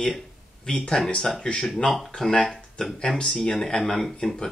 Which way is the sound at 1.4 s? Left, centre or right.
Left.